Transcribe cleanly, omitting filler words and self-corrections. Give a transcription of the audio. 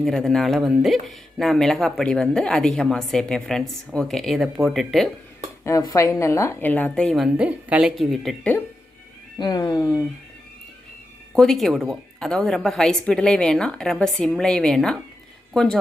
அப்படிங்கிறதுனால வந்து நான் மிளகாப்பொடி வந்து அதிகமாக சேர்ப்பேன் ஃப்ரெண்ட்ஸ். ஓகே, இதை போட்டுட்டு ஃபைனலாக எல்லாத்தையும் வந்து கலக்கி விட்டுட்டு கொதிக்க விடுவோம். அதாவது ரொம்ப ஹை ஸ்பீட்லேயும் வேணாம், ரொம்ப சிம்லேயும் வேணாம், கொஞ்சம்.